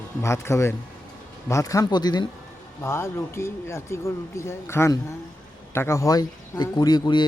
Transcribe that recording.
ভাত খাবেন? ভাত খান প্রতিদিন? ভাত, রুটি, রাত্রি করে রুটি খাই। খান? হ্যাঁ। টাকা হয় এই কুড়িয়ে কুড়িয়ে?